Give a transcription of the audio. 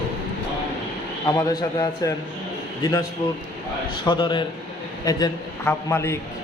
আমাদের সাথে আছেন দিনাজপুর সদরের এজেন্ট হাব মালিক।